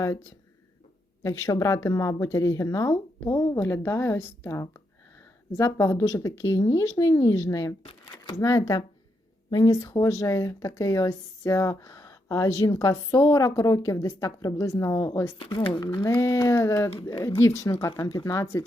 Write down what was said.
Якщо брати, мабуть, оригінал, то виглядає ось так. Запах дуже такий ніжний-ніжний. Знаєте, мені схожий такий ось жінка 40 років, десь так приблизно, ось, ну, не дівчинка там 15.